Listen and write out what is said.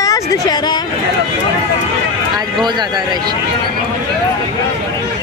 आज दशहरा है, आज बहुत ज़्यादा रश है।